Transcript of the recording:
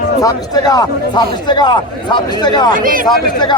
26 টাকা, 26 টাকা, 26 টাকা, 26 টাকা।